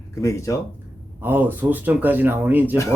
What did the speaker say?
금액이죠. 아우, 소수점까지 나오니 이제.